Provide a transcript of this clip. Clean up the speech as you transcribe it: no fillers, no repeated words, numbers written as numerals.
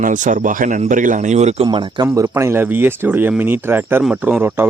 Channel சார்பாக நண்பர்கள் அனைவருக்கும் வணக்கம். விற்பனையில் விஎஸ்டியுடைய மினி டிராக்டர் மற்றும்.